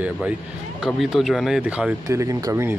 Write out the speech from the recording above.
है भाई। कभी तो जो है ना ये दिखा देती है, लेकिन कभी नहीं।